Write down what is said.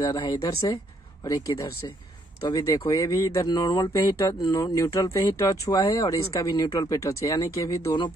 जा रहा है इधर से और एक इधर से। तो अभी देखो ये भी इधर नॉर्मल पे ही टच, न्यूट्रल पे ही टच हुआ है और इसका भी न्यूट्रल पे टच है, यानी कि अभी दोनों।